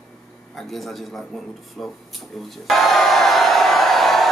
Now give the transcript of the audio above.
I guess I just like went with the flow. It was just.